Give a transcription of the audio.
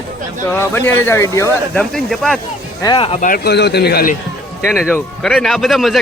તો બની રહેજો વિડીયો. ધમતીન જપાત. હે, આ બાળકો જો તમે ખાલી છે ને, જવું કરે ને આ બધા મજા.